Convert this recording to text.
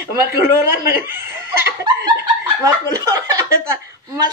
Makuluran. Makuluran.